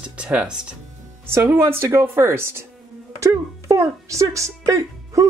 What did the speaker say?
Test. So who wants to go first? 2, 4, 6, 8. Who?